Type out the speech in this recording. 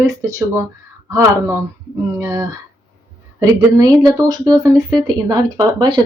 Вистачило гарно рідини для того, щоб його замісити, і навіть, бачите,